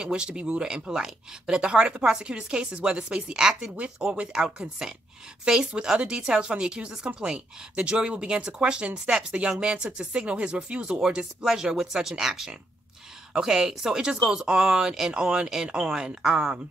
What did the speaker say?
Wish to be rude or impolite. But at the heart of the prosecutor's case is whether Spacey acted with or without consent. Faced with other details from the accuser's complaint, the jury will begin to question steps the young man took to signal his refusal or displeasure with such an action. Okay, so it just goes on and on and on.